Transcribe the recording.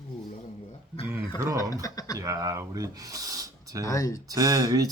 올라간 거야? 그럼. 야, 우리 아이. 제